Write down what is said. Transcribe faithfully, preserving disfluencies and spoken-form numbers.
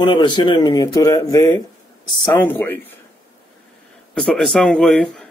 Una versión en miniatura de Soundwave. Esto es Soundwave.